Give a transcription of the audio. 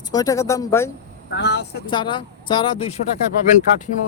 কয় টাকা দাম ভাই? চারা 200 টাকায় পাবেন কাঠিমন।